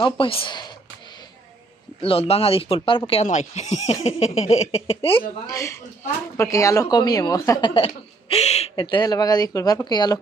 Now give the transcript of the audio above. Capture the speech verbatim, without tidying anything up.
No, pues los van a disculpar porque ya no hay. Los van a disculpar porque ya los comimos. Entonces los van a disculpar porque ya los